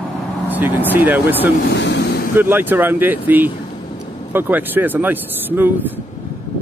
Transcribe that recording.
So you can see there with some good light around it, the Poco X3 has a nice smooth